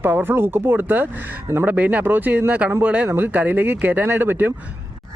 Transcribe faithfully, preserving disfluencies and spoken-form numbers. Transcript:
Powerful hookup കൊടുത്ത് നമ്മുടെ ബെയിറ്റിനെ approach ചെയ്യുന്ന കണമ്പുകളെ നമുക്ക് കരയിലേക്ക് കയറ്റാനായിട്ട് പറ്റും.